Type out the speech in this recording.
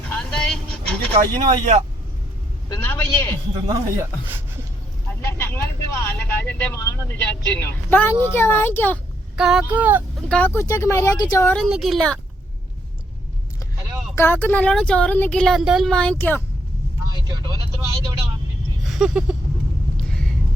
എന്തായി? എനിക്ക് കയ്യിന് വയ്യ. തിന്നാൻ വയ്യേ? തിന്നാൻ വയ്യ. അല്ല, ഞങ്ങളിത് അല്ല, കാര്യം എന്തേ വേണമെന്ന് വിചാരിച്ചിരുന്നു. വാങ്ങിക്കോ വാങ്ങിക്കോ. കാക്കു കാക്കു ഉച്ചക്ക് മര്യാദക്ക് ചോറ് നിക്കില്ല. ഹലോ. കാക്കു നല്ലോണം ചോറ് നിക്കില്ല, എന്തേലും വാങ്ങിക്കോ. ആയിക്കോട്ടെ, ഓനെത്ര ആയില്ല ഇവിടെ വന്നിട്ട്.